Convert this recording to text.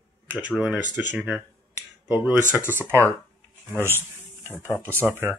Got your really nice stitching here. But what really sets this apart, I'm just gonna prop this up here.